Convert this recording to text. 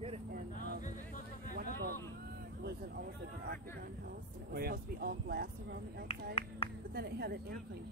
And one of them was in almost like an octagon house, and it was supposed to be all glass around the outside, but then it had an airplane.